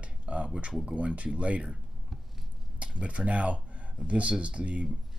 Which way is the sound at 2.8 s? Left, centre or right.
Right.